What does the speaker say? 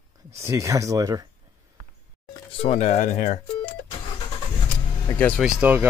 See you guys later. Just wanted to add in here. I guess we still got